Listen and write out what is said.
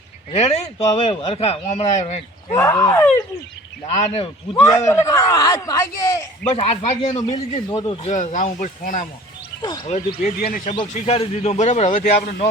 Ready તો હવે હરખા હું હમણાં આવ્યો હેઠ. આને ભૂતી આવે. હાથ ભાગે. બસ હાથ ભાગ્યાનો મેલી જઈને તો જાઉં પછી થોણામાં. હવે તું પેઢીયાને સબક શીખાડી દીધો, બરાબર? હવેથી આપણે.